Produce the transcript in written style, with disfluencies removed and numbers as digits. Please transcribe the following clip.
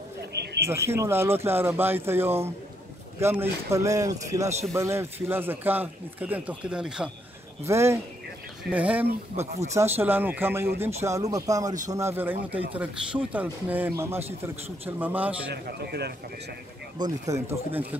זכינו לעלות להר הבית היום, גם להתפלל, תפילה שבלב, תפילה זכה, נתקדם תוך כדי הליכה. ומהם בקבוצה שלנו כמה יהודים שעלו בפעם הראשונה וראינו את ההתרגשות על פניהם, ממש התרגשות של ממש. בואו נתקדם, תוך כדי נתקדם.